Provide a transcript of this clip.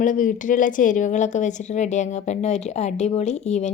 നമ്മൾ വീട്ടിലുള്ള ചേരുവകളൊക്കെ വെച്ചിട്ട് റെഡിയാക്കാൻ പറ്റുന്ന ഒരു അടിപൊളി ഈവനിങ്.